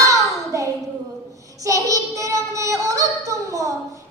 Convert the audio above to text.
دەيدۇ. شېھىتلىرىڭنى ئۇنتۇڭمۇ؟